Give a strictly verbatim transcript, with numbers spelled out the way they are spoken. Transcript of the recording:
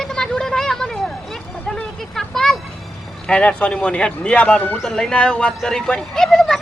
તમારા જોડે નહીં, અમને એક બધાને એક એક કાપાલ. હેડ હેડ સોની મોની હેડ, ની આબાનું. હું તને લઈને આવ્યો, વાત કરી કોઈ. એ પેલું.